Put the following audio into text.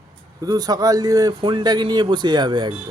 শুধু সকাল দিয়ে ফোনটাকে নিয়ে বসে যাবে একদম।